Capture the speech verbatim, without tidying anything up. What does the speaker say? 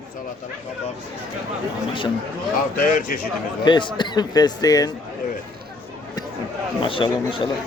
Salatalık, kabak. Maşallah. Hafta her çeşidimiz var. Pes, fesleğen. Evet. Maşallah maşallah.